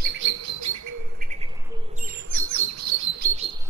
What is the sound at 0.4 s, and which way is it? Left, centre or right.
Bird, right.